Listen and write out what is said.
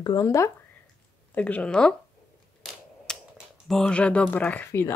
Wygląda. Także no. Boże, dobra chwila.